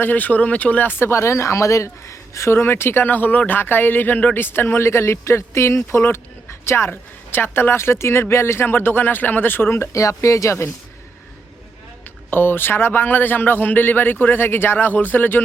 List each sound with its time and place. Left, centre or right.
0.0 s speech: left
1.0 s speech: left
9.9 s speech: left
12.3 s speech: left